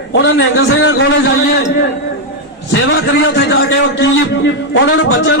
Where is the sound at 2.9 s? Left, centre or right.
Left.